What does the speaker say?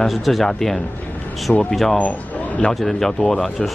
但是这家店是我比较了解的比较多的，就